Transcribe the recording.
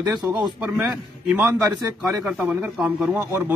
आदेश होगा उस पर मैं ईमानदारी से कार्यकर्ता बनकर काम करूंगा। और।